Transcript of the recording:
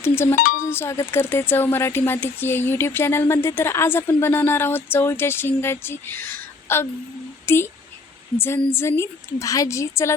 तुमचं मनापासून स्वागत करते चव मराठी मातीची या यूट्यूब चॅनलमध्ये. तर आज आपण बनवणार आहोत चवळीच्या शेंगाची अगदी झणझणीत भाजी. चला.